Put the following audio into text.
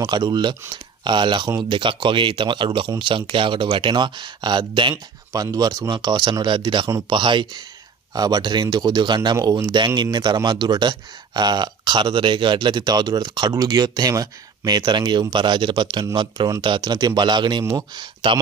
කඩුල්ල ලකුණු 2ක් වගේ ඉතාමත් අඩු ලකුණු සංඛ්‍යාවකට වැටෙනවා. දැන් පන්දු වාර 3ක් අවසන් වෙලා යද්දි ලකුණු 5යි බටහිර ඉන්දිය කොදියෝ කණ්ඩායම. ඔවුන් දැන් ඉන්නේ තරමක් දුරට කරදරයක වැටිලා. ඉතින් තව දුරටත් කඩුළු ගියොත් එහෙම මේ තරඟයේ ඔවුන් පරාජයට පත් වෙන්නවත් ප්‍රවණතාවක් තියෙනවා. ඉතින් බලාගෙන ඉමු.